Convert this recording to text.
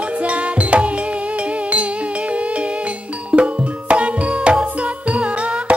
Jari. Janur.